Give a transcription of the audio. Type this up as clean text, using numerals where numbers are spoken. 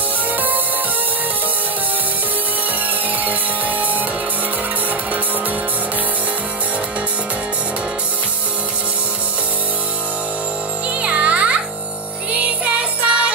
プリンセス。